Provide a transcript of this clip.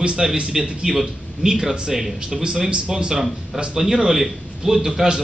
Вы ставили себе такие вот микроцели, чтобы вы своим спонсорам распланировали вплоть до каждого.